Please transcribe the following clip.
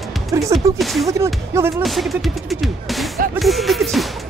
Look at the Pikachu. Look at it. Yo, let's take a picture. Look at the Pikachu.